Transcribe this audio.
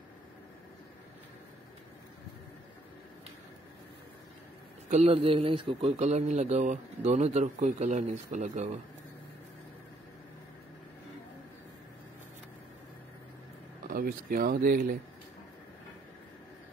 Colour देख लें, इसको कोई कलर नहीं लगा हुआ, दोनों तरफ कोई कलर नहीं इसको लगा हुआ। अब इसकी आंख देख लें।